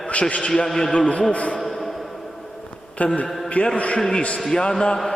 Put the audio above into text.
Chrześcijanie do lwów. Ten pierwszy list Jana.